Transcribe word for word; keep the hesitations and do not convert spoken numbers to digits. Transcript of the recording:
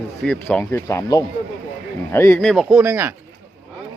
สิบสองสิบสามลง อืมให้อีกนี่บอกคู่นึงอ่ะ